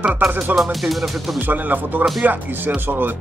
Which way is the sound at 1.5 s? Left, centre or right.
Right.